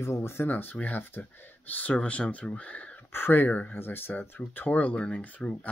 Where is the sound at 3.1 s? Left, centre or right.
Left.